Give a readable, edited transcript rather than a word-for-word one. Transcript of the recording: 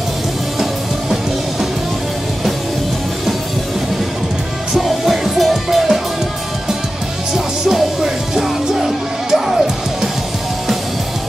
Don't wait for me. Just show me, goddamn good.